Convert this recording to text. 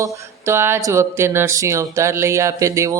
તો આ જ વખતે નરસિંહ અવતાર લઈ આપે દેવો.